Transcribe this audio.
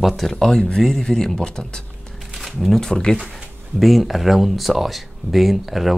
But the eye very very important. Do not forget pain around the eye, pain around.